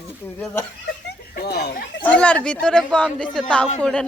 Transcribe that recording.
চুলার ভিতরে বম দিছে, তাও পড়ে।